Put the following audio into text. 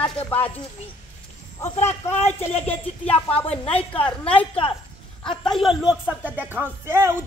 के बावजूद भी ओकरा कहै छलियै कि जितिया पाबनि नहि कर नहि कर, आ तैयो लोक सबके देखाउ से।